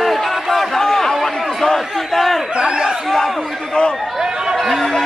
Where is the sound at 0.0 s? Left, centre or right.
Centre.